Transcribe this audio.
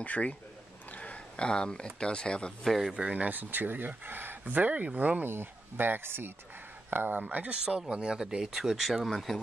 Entry. It does have a very, very nice interior. Very roomy back seat. I just sold one the other day to a gentleman who